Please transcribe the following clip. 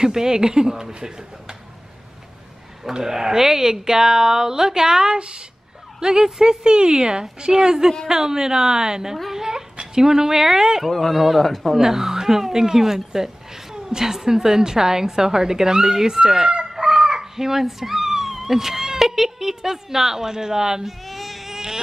Too big. Hold on, let me fix it though. Look at that. There you go. Look, Ash. Look at Sissy. She has the helmet on. Do you want to wear it? Hold on, hold on, hold on. No, I don't think he wants it. Justin's been trying so hard to get him to used to it. He wants to. He does not want it on.